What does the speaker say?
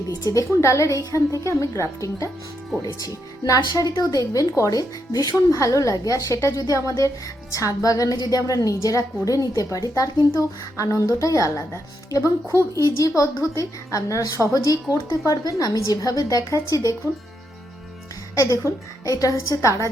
দিচ্ছি। দেখুন ডালের এইখান থেকে আমি গ্রাফটিংটা করেছি। নার্সারিতেও দেখবেন করে, ভীষণ ভালো লাগে। আর সেটা যদি আমাদের ছাদ বাগানে যদি আমরা নিজেরা করে নিতে পারি, তার কিন্তু আনন্দটাই আলাদা। এবং খুব ইজি পদ্ধতি, আপনারা সহজেই করতে পারবেন। আমি যেভাবে দেখাচ্ছি দেখুন, এই দেখুন, এটা হচ্ছে তারা।